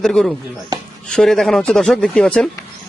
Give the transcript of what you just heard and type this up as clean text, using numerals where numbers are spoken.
গরু সরিয়ে দেখানো হচ্ছে দর্শক, দেখতে পাচ্ছেন।